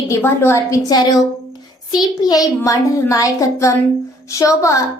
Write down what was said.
నివాళులు అర్పించారు. సిపిఐ మండల నాయకత్వం శోభ.